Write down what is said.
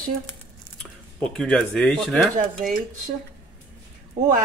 Um pouquinho de azeite, né? Um pouquinho de azeite. O